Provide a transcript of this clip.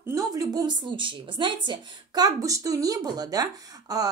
Но в любом случае, вы знаете, как бы что ни было, да,